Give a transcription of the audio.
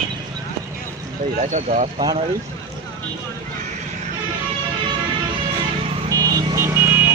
ભાઈ રાશા જવા સ્થાન વળી.